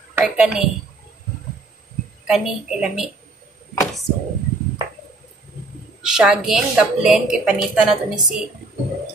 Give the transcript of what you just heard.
Or kani. Kani kay lami. So, saging, gaplen, kay panita na to ni si.